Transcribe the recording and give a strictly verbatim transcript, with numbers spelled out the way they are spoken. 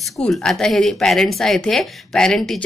School. आता हे parents आहेत, हे पॅरेंट टीचर.